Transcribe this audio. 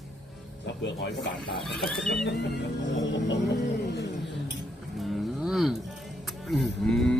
แล้วเปลือกหอยก็บาดตา อืมอืม